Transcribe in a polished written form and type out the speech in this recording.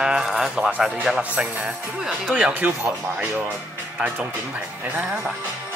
嚇，落晒啲一粒星嘅，點會有啲都有 coupon 買嘅喎，但係中點評，你睇下嗱。